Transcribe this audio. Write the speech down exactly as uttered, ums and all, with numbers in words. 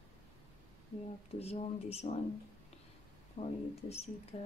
You have to zoom this one for you to see, guys.